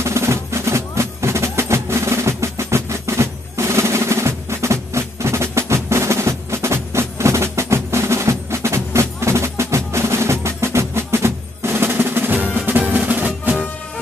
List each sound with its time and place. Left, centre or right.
0.0 s music: right